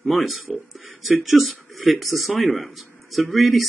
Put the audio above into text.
minus 4. So it just flips the sign around. It's a really